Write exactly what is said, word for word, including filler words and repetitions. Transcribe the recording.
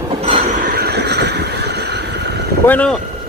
Bueno.